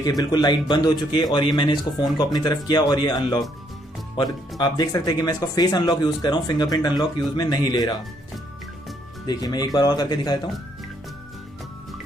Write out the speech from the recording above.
देखिए बिल्कुल लाइट बंद हो चुकी है और ये मैंने इसको फ़ोन को अपनी तरफ किया और ये अनलॉक। और आप देख सकते हैं कि मैं इसका face unlock use कर रहा हूँ, fingerprint unlock use में नहीं ले रहा। देखिए मैं एक बार और करके दिखा देता हूँ।